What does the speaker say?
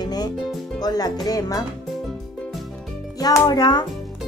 Viene con la crema. Y ahora